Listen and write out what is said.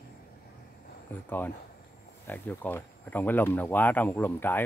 Coi coi nè, vô coi ở trong cái lùm này quá, trong một lùm trái.